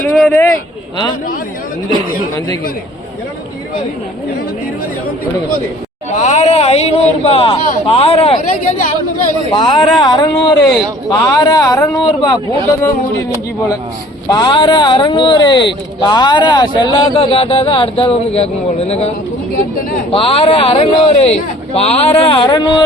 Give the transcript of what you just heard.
70. இந்த மஞ்சள் பாறை 500 ரூபா. பாறை பாறை 600. பாறை 600 ரூபா. கூட்டம் தான் கூடி நிக்கி போல. பாறை 600. பாறை செல்லாக்கா கேட்டாதான் அடுத்த ஆள் வந்து கேட்கும் போல. என்னக்கா? பாறை 600. பாறை 600.